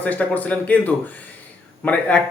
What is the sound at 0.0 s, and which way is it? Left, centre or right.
A man's voice, left.